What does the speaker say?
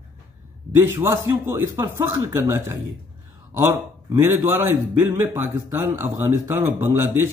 देशवासियों को इस पर फख्र करना चाहिए। और मेरे द्वारा इस बिल में पाकिस्तान, अफगानिस्तान और बांग्लादेश।